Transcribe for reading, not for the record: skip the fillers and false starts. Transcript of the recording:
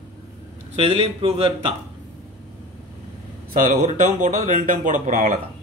So இதுலேயும் prove that தான். So அதில் ஒரு டேர்ம் போட்டால் ரெண்டு டேர்ம் போட போகிறோம், அவ்வளோதான்.